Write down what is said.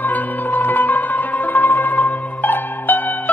(no speech)